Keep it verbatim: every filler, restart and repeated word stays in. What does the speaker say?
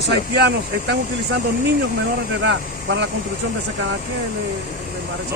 Los haitianos están utilizando niños menores de edad para la construcción de ese canal. ¿Qué le, le parece?